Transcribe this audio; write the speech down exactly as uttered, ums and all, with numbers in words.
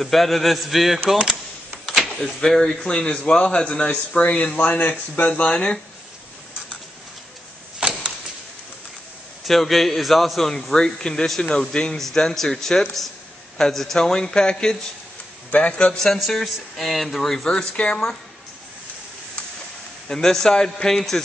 The bed of this vehicle is very clean as well, has a nice spray and Line-X bed liner. Tailgate is also in great condition, no dings, dents, or chips. Has a towing package, backup sensors, and the reverse camera. And this side, paint is